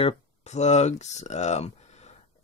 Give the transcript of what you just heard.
Earplugs.